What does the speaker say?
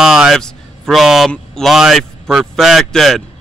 Lives from Life Perfected.